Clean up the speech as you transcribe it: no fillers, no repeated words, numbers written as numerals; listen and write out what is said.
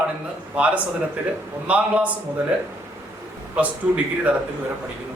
ഇന്ന് ബാലസദനത്തിൽ ഒന്നാം ക്ലാസ് മുതൽ +2 ഡിഗ്രി തലത്തിൽ വരെ പഠിക്കുന്നത്.